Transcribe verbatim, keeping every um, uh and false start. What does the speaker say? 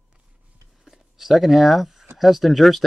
Second half, Heston Kjerstad.